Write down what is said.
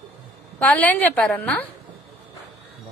వాళ్ళు ఏం చెప్పారన్నా?